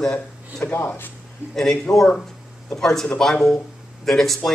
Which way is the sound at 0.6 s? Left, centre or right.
Left.